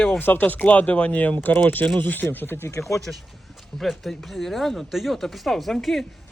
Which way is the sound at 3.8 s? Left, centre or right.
Centre.